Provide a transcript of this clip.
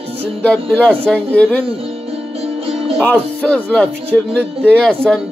içində biləsən yerin, az sözlə fikrini deyəsən.